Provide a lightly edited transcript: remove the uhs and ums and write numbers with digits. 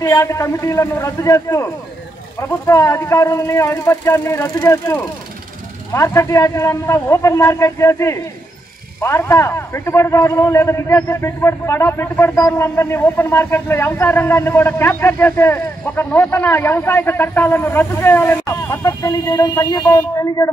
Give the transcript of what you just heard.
Yard కమిటీలను రద్దు చేస్తూ, ప్రభుత్వ అధికారుల్ని ఆధిపత్యాన్ని రద్దు చేస్తూ, మార్కెట్ యార్డులంతా ఓపెన్ మార్కెట్ చేసి భారత పెట్టుబడిదారులు లేదా విదేశీ బడా పెట్టుబడిదారులందరినీ ఓపెన్ మార్కెట్లో వ్యవసాయ రంగాన్ని కూడా క్యాప్చర్ చేసే ఒక నూతన వ్యవసాయక చట్టాలను రద్దు చేయాలని మద్దతు తెలియజేయడం, సంఘీభావం తెలియజేయడం.